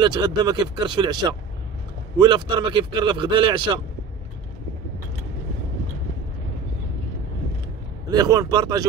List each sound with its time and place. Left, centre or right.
0.0 s speech: centre
8.1 s speech: centre